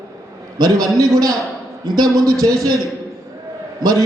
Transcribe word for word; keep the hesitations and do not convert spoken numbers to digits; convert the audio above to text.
మరి ఇవన్నీ కూడా ఇంతకుముందు చేసేది. మరి.